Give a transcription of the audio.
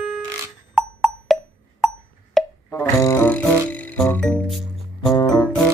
(no speech)